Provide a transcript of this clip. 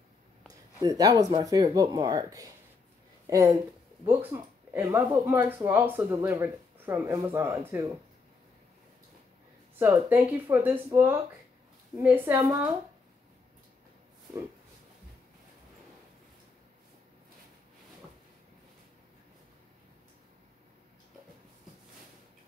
That was my favorite bookmark. And my bookmarks were also delivered from Amazon too. So thank you for this book, Miss Emma.